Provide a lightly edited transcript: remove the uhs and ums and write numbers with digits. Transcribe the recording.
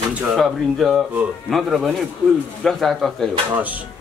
सब्रिन्छ, नत्र भने उही जस्ता तस्तै हो।